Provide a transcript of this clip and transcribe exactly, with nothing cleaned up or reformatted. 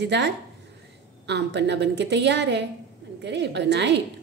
मज़ेदार आम पन्ना बनके तैयार है। करें, बनाएं।